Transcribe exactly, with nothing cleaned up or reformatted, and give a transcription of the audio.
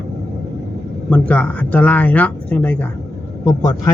มันก็อันตรายเนาะจังใดก็บ่ปลอดภัย